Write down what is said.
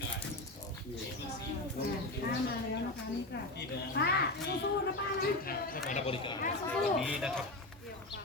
ป้ามาแล้วนะคะนี่ค่ะ ป้าสู้ๆนะป้านะ เข้ามารับบริการในวันนี้นะครับ